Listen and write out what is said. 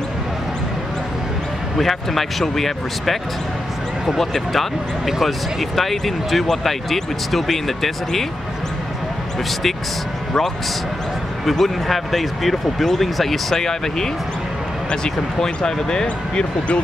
We have to make sure we have respect for what they've done, because if they didn't do what they did, we'd still be in the desert here with sticks, rocks. We wouldn't have these beautiful buildings that you see over here. As you can point over there, beautiful buildings.